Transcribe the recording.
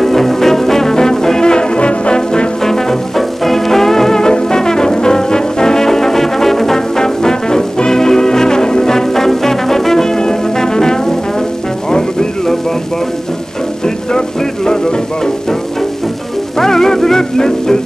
On the beat of bum bum.